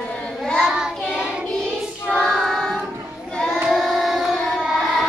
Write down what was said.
Luck and be strong. Goodbye.